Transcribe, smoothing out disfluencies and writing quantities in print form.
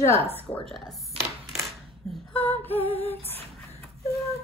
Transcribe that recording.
Just gorgeous. Love it. Love.